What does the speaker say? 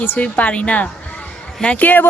কিছুই পারি না। নাকি কে?